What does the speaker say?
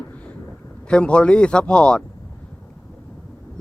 Temporary Support.